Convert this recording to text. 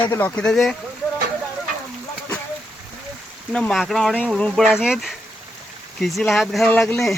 लॉकी त्याचे ना माकडा वाडे उडून पडायचे, खिचीला हात घालायला लागले.